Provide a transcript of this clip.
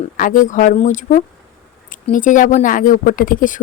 আগে ঘর মুছবো, নিচে যাব না, আগে উপরটা থেকে।